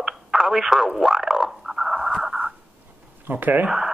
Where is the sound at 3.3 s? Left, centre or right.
Right.